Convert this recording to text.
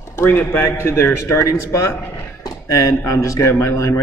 Bring it back to their starting spot, and I'm just gonna have my line right.